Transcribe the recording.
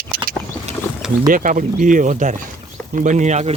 બે કાપડી બીએ વધારે. બંને આગળ.